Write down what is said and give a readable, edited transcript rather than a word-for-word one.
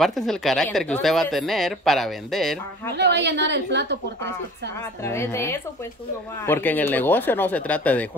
Parte es el carácter que usted va a tener para vender. Ajá, no le va a llenar el plato por 3 quetzales. A través de eso, pues uno va. Porque en el negocio no se trata de